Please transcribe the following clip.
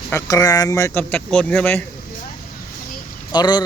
อากรานมากับจักรกลใช่ไหม เอารถ